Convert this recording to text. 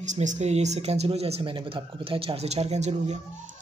इसमें इसका ये इससे कैंसिल हो, जैसे मैंने आपको बताया 4 से 4 कैंसिल हो गया।